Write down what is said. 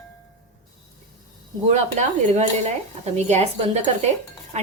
गूळ आपला विरघळलेला आहे. आता मी गॅस बंद करते. आणि